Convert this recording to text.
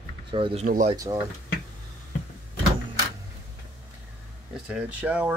Sorry, there's no lights on. Just had shower.